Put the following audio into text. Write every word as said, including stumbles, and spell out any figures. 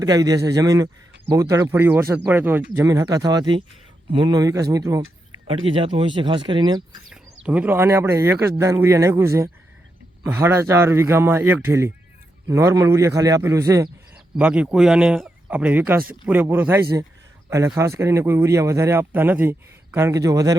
અટકાવી દેશે. જમીન બહુ તડફડિયો વરસાદ પડે તો જમીન હકા થવાથી મૂળનો વિકાસ મિત્રો અટકી જતો હોય છે ખાસ કરીને. તો મિત્રો, આને આપણે એક જ દાન ઉરિયા નાખ્યું છે. સાડા ચાર વીઘામાં એક ઠેલી નોર્મલ ઉરિયા ખાલી આપેલું છે. બાકી કોઈ આને આપણે વિકાસ પૂરેપૂરો થાય છે એટલે ખાસ કરીને કોઈ ઉરિયા વધારે આપતા નથી, કારણ કે જો વધારે.